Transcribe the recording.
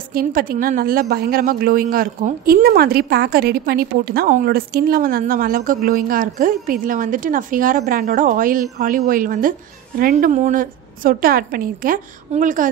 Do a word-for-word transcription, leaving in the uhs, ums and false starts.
Skin பார்த்திங்கன்னா நல்லா பயங்கரமாக க்ளோயிங்காக இருக்கும். இந்த மாதிரி பேக்கை ரெடி பண்ணி போட்டு தான் அவங்களோட ஸ்கின்லாம் வந்து அந்த அளவுக்கு க்ளோயிங்காக இருக்குது. இப்போ இதில் வந்துட்டு நான் ஃபிகாரா பிராண்டோட oil olive oil வந்து ரெண்டு மூணு சொட்டு ஆட் பண்ணியிருக்கேன். உங்களுக்கு.